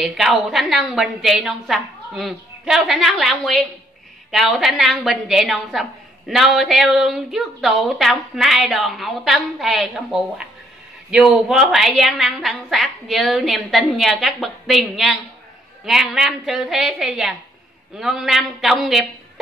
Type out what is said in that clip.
Cầu thánh ân bình trị non sông. Cầu thánh ân là nguyện, cầu thánh ân bình trị non sông, noi theo gương trước tổ tông, nay đoàn hậu tấn thề không phụ. Dù có phải gian nan thân xác, giữ niềm tin nhờ các bậc tiền nhân, ngàn năm sự thế xây dựng, ngàn năm công nghiệp.